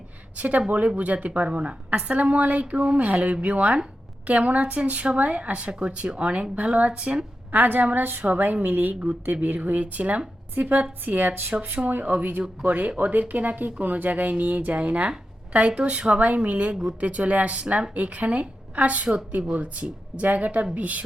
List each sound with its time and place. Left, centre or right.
0.3 s a woman's voice: right
7.5 s a woman's voice: right